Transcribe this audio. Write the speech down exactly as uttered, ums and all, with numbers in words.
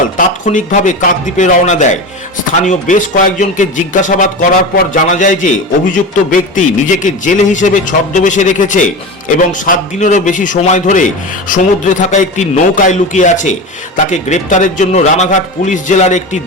তাৎক্ষণিকভাবে কাকদ্বীপে রওনা দেয়। স্থানীয় বেশ কয়েকজনকে জিজ্ঞাসাবাদ করার পর জানা যায় যে অভিযুক্ত ব্যক্তি নিজেকে জেলে হিসেবে ছদ্মবেশে রেখেছে এবং সাত দিনেরও বেশি সময় ধরে সমুদ্রে থাকা একটি নৌকায় লুকিয়ে আছে। তাকে গ্রেপ্তারের জন্য রানাঘাট পুলিশ জেলার একটি।